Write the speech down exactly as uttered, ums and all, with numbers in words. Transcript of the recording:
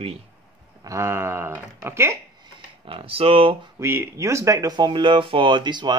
Ah, okay. Uh, so we use back the formula for this one.